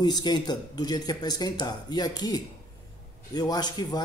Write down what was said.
Esquenta do jeito que é para esquentar. E aqui, eu acho que vai.